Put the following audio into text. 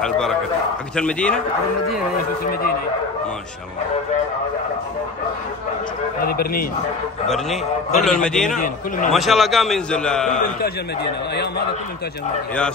البركة. حقت المدينة؟ المدينة، حقت المدينة. ما شاء الله. هذه برنيه. برني كله المدينة؟ كله ما شاء الله قام ينزل. كله إنتاج المدينة، الأيام هذا كله إنتاج المدينة. يا.